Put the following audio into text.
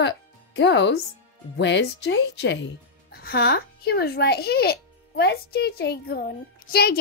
But girls, where's JJ? Huh? He was right here. Where's JJ gone? JJ.